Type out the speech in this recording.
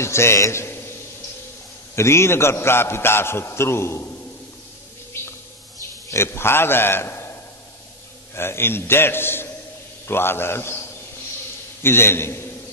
Says, Rina karta pita satru. A father in debts to others is enemy.